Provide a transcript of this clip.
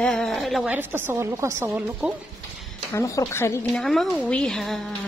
لو عرفت أصور لكم أصور لكم. هنخرج خليج نعمة.